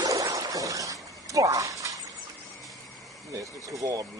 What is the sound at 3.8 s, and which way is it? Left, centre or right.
Speech, right.